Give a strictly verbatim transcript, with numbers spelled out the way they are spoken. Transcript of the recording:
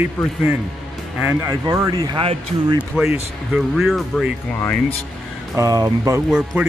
Paper thin. And I've already had to replace the rear brake lines, um, but we're putting